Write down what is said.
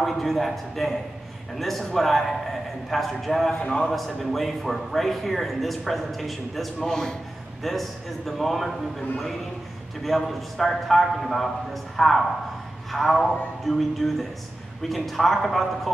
We do that today? And this is what I and Pastor Jeff and all of us have been waiting for right here in this presentation, this moment. This is the moment we've been waiting to be able to start talking about this how. How do we do this? We can talk about the